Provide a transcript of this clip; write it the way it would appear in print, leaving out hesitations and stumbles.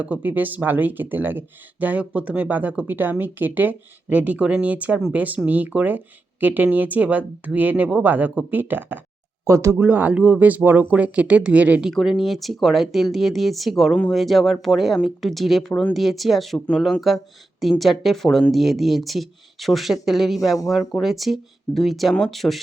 বাঁধাকপি বেশ ভালোই খেতে লাগে। যাই হোক, প্রথমে বাঁধাকপিটা আমি কেটে রেডি করে নিয়েছি আর বেশ মিহি করে কেটে নিয়েছি। এবার ধুয়ে নেব বাঁধাকপিটা। কতগুলো আলুও বেশ বড় করে কেটে ধুয়ে রেডি করে নিয়েছি। কড়াই তেল দিয়ে দিয়েছি। গরম হয়ে যাওয়ার পরে আমি একটু জিরে ফোড়ন দিয়েছি আর শুকনো লঙ্কা 3-4টে ফোড়ন দিয়ে দিয়েছি। সর্ষের তেলেরই ব্যবহার করেছি, 2 চামচ সর্ষে।